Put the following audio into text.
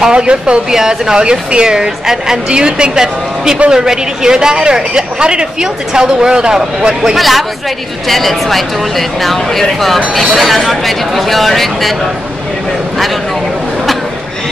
All your phobias and all your fears, and do you think that people are ready to hear that, or how did it feel to tell the world what you Well, I was ready to tell it, so I told it. Now, if people are not ready to hear it, then I don't know.